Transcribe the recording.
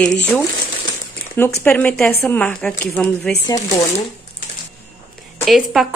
Nunca experimentei essa marca aqui, vamos ver se é boa, né? Esse pacote.